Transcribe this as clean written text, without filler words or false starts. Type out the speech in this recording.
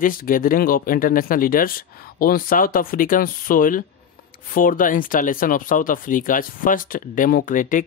Gathering of international leaders on South African soil for the installation of South Africa's first democratic.